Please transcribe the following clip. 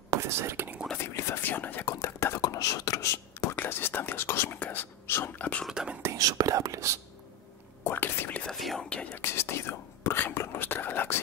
Puede ser que ninguna civilización haya contactado con nosotros, porque las distancias cósmicas son absolutamente insuperables. Cualquier civilización que haya existido, por ejemplo en nuestra galaxia,